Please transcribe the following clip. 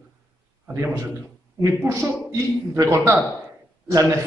Haríamos esto. Un impulso y recordad, la energía.